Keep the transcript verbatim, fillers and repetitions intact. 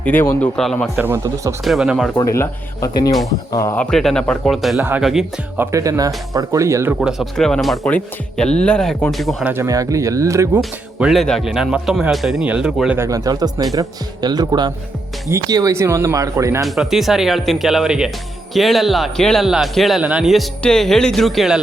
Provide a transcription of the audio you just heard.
ಇದೇ ಒಂದು ಪ್ರಾಬ್ಲಮ್ ಆಗ್ತಾ ಇರುವಂಥದ್ದು. ಸಬ್ಸ್ಕ್ರೈಬನ್ನು ಮಾಡ್ಕೊಂಡಿಲ್ಲ ಮತ್ತು ನೀವು ಅಪ್ಡೇಟನ್ನು ಪಡ್ಕೊಳ್ತಾ ಇಲ್ಲ. ಹಾಗಾಗಿ ಅಪ್ಡೇಟನ್ನು ಪಡ್ಕೊಳ್ಳಿ, ಎಲ್ಲರೂ ಕೂಡ ಸಬ್ಸ್ಕ್ರೈಬನ್ನು ಮಾಡ್ಕೊಳ್ಳಿ. ಎಲ್ಲರ ಅಕೌಂಟಿಗೂ ಹಣ ಜಮೆ ಆಗಲಿ, ಎಲ್ರಿಗೂ ಒಳ್ಳೇದಾಗಲಿ. ನಾನು ಮತ್ತೊಮ್ಮೆ ಹೇಳ್ತಾ ಇದ್ದೀನಿ, ಎಲ್ರಿಗೂ ಒಳ್ಳೇದಾಗಲಿ ಅಂತ ಹೇಳ್ತಾ ಸ್ನೇಹಿತರೆ, ಎಲ್ಲರೂ ಕೂಡ E K Y ಸಿನ ಒಂದು ಮಾಡ್ಕೊಳ್ಳಿ. ನಾನು ಪ್ರತಿ ಸಾರಿ ಹೇಳ್ತೀನಿ ಕೆಲವರಿಗೆ, ಕೇಳಲ್ಲ ಕೇಳಲ್ಲ ಕೇಳಲ್ಲ, ನಾನು ಎಷ್ಟೇ ಹೇಳಿದರೂ ಕೇಳಲ್ಲ.